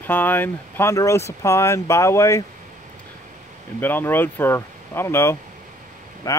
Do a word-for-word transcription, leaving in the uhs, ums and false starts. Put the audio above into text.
Pine, Ponderosa Pine Byway, and been on the road for, I don't know, an